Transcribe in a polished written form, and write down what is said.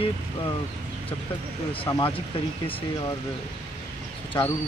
जब तक सामाजिक तरीके से और सुचारू।